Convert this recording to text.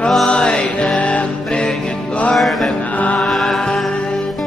Freuden bringen Garben ein.